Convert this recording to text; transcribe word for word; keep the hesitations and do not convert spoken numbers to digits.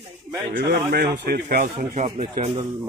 मैं व्यूअर, मैं हूं सैयद फयाज़ हुसैन शाह अपने चैनल।